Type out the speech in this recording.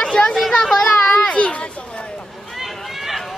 休息再回来。